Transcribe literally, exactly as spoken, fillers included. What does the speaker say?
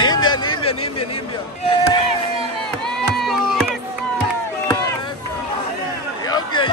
Nehmen wir, nehmen wir, nehmen wir, nehmen wir.